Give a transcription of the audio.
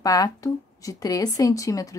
Pato de 3,5 cm.